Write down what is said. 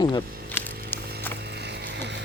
ครับ